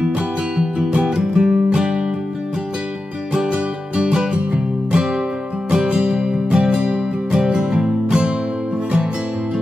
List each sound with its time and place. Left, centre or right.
0.7 s music: right
3.3 s music: right